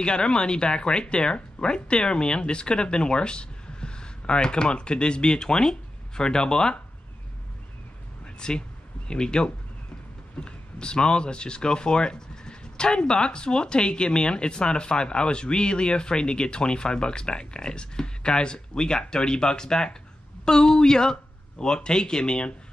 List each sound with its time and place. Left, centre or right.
0.0 s speech: left
8.4 s speech: left